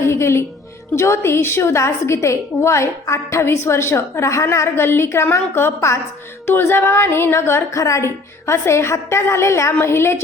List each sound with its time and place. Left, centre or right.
0.0 s music: left
0.9 s a woman's voice: left
7.8 s a woman's voice: left